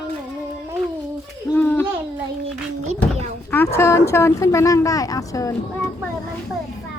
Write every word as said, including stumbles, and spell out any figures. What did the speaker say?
หนูมีไม่มี อืม เล่นเลยมีดินนิดเดียว อ่ะเชิญเชิญขึ้นไปนั่งได้อ่ะเชิญ เวลาเปิดมันเปิดฝา